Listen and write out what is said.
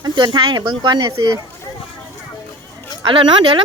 มันจวนไทยให้เบิ่งก่อนเนี่ยซื้อ เอาแล้วเนาะเดี๋ยว